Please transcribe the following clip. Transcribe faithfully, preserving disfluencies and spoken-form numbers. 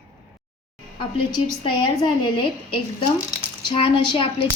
आपले चिप्स तयार झालेले आहेत. एकदम छान असे आपले.